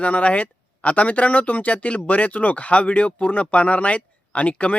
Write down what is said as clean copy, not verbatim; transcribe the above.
जाणार आहेत. आता मित्रांनो, तुमच्यातील बरेच लोक हा व्हिडिओ पूर्ण पाहणार नाहीत आणि कमेंट.